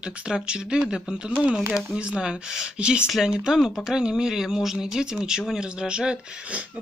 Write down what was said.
Экстракт череды, депантенол, но я не знаю, есть ли они там, но, по крайней мере, можно и детям, ничего не раздражает.